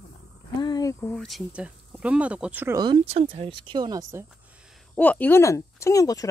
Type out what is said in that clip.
아이고 진짜 우리 엄마도 고추를 엄청 잘 키워놨어요. 우와, 이거는 청양고추.